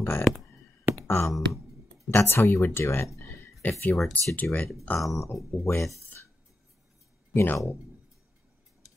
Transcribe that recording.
But that's how you would do it if you were to do it with, you know,